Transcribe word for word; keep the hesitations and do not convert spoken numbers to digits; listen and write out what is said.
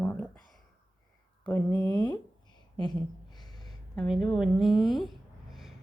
മോള് പൊന്നേ, അമ്മേന്റെ പൊന്നേ.